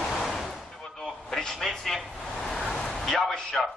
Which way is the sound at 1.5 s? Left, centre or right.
Centre.